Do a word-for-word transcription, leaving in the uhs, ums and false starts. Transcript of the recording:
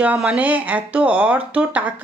মানে এত অর্থ টাকা।